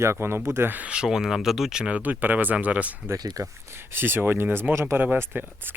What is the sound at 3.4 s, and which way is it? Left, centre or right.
Speech, right.